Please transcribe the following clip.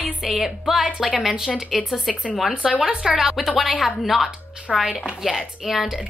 You say it, but like I mentioned, it's a 6-in-1. So I want to start out with the one I have not tried yet, and